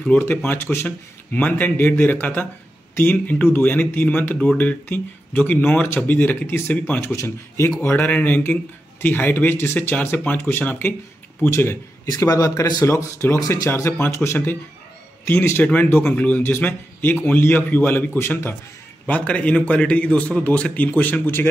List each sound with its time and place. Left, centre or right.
0.2 s speech: left
0.8 s speech: centre
7.0 s speech: left
7.8 s speech: left
11.5 s speech: left
12.1 s a man's voice: left
12.8 s speech: left
19.0 s a man's voice: centre